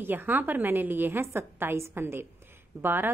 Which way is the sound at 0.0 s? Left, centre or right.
Right.